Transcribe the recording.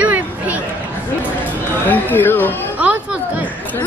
Pink. Thank you. Oh, it smells good.